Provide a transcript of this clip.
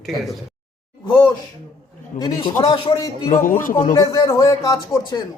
ঠিক আছে। ঘোষ তিনি সরাসরি তৃণমূল কংগ্রেসের হয়ে কাজ করছেন।